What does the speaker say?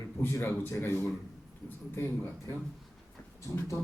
보시라고 제가 이걸 좀 선택한 것 같아요. 처음부터.